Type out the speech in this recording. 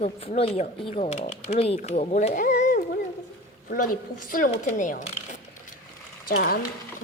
블러디요. 이거 블러디 그거 뭐래? 블러디 복수를 못했네요. 자.